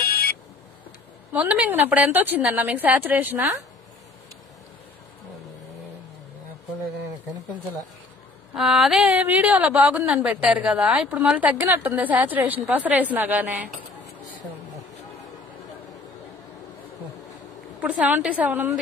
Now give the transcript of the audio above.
ముందు మింగినప్పుడు ఎంత వచ్చిందన్న మీకు సాచురేషనా? కనిపించలే. అదే వీడియోలో బాగుందని పెట్టారు కదా, ఇప్పుడు మళ్ళీ తగ్గినట్టుంది సాచురేషన్ పసరేసినా గానీ. ఇప్పుడు 77 ఉంది.